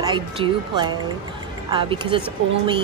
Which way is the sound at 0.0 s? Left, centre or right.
Centre.